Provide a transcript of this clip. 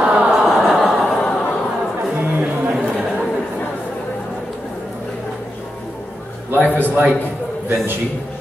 Life is like Venchi.